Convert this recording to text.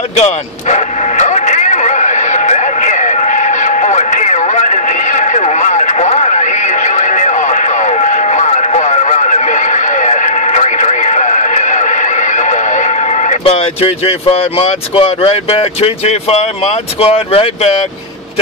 Gone. 410 Roger, Bad Cat. 410 Roger to you too, Mod Squad. I hear you in there also. Mod Squad around the mini class, 335, and I'll see you bye. Bye, 335 Mod Squad, right back. 335 Mod Squad, right back.